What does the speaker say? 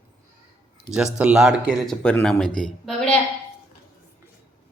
जास्त लाड केल्याचे परिणाम आहे ते. बबड्या.